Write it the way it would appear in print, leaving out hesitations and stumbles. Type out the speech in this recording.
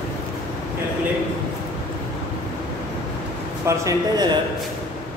Calculate percentage error.